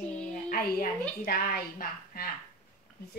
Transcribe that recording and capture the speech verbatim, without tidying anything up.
阿姨啊，你记得阿姨吗？哈，你是。